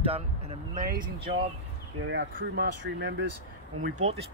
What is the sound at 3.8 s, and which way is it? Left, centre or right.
Speech, right.